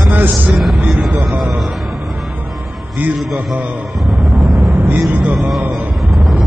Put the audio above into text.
Gelemezsin bir daha, bir daha, bir daha.